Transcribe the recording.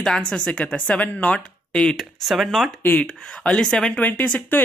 Answer ಸಿಕ್ಕತ್ತೆ 708, 708. ಅಲ್ಲಿ 720 ಸಿಕ್ತು.